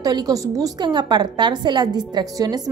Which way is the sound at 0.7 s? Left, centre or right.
Right.